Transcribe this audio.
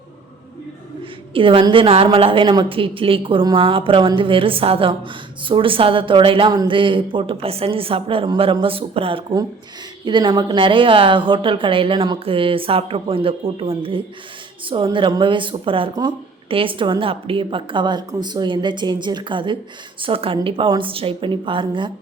இது வந்து நார்மலாகவே நமக்கு இட்லி, குருமா, அப்புறம் வந்து வெறும் சாதம், சூடு சாதத்தோடையெல்லாம் வந்து போட்டு பிசைஞ்சு சாப்பிட ரொம்ப ரொம்ப சூப்பராக இருக்கும். இது நமக்கு நிறையா ஹோட்டல் கடையில் நமக்கு சாப்பிட்ருப்போம் இந்த கூட்டு வந்து. ஸோ வந்து ரொம்பவே சூப்பராக இருக்கும். டேஸ்ட்டு வந்து அப்படியே பக்காவாக இருக்கும். ஸோ எந்த சேஞ்சும் இருக்காது. ஸோ கண்டிப்பாக ஒன்ஸ் ட்ரை பண்ணி பாருங்கள்.